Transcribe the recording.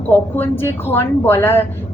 কখন যে ক্ষণ বলা।